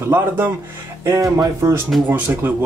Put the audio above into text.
A lot of them, and my first newborn cichlid